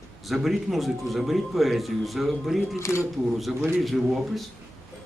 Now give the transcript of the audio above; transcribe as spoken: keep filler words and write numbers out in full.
Заберіть музику, заберіть поезію, заберіть літературу, заберіть живопис.